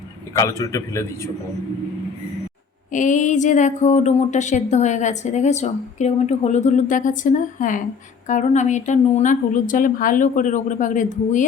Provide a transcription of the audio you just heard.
এই কালো চুড়িটা ফেলে দিয়েছো ওখানে। এই যে দেখো ডুমুরটা সেদ্ধ হয়ে গেছে, দেখেছো কীরকম একটু হলুদ হলুদ দেখাচ্ছে না? হ্যাঁ, কারণ আমি এটা নুন আর হলুদ জলে ভালো করে রগড়ে বাগড়ে ধুয়ে।